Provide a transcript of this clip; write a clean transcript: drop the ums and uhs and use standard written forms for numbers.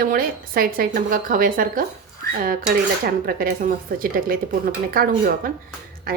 त्यामुळे साईडनं बघा खव्यासारखं कढईला छान प्रकारे असं मस्त चिटकले, ते पूर्णपणे काढून घेऊ आपण. आणि